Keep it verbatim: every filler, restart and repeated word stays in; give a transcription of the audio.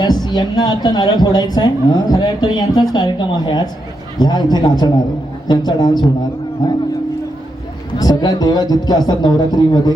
Yes, यांना आता नारळ फोडायचा आहे. हा. खरं तर यांचाच कार्यक्रम आहे आज. ह्या इथे नाचणार, यांचा डान्स होणार. हा? सगळ्या देव्या जितक्या असतात नवरात्रीमध्ये.